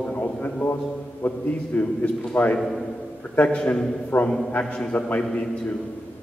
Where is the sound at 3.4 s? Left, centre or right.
Centre.